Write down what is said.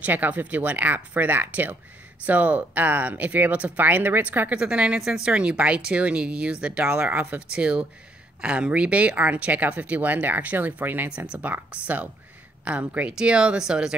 Checkout 51 app for that too. So if you're able to find the Ritz crackers at the 99-cent store and you buy two and you use the dollar off of two rebate on Checkout 51, they're actually only 49 cents a box. So great deal. The sodas are